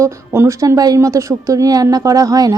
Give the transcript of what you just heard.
অনুষ্ঠান বাড়ির মতো শুক্তো নিয়ে রান্না করা হয় না।